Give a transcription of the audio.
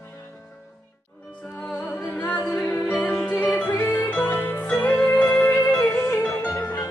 Of another empty frequency.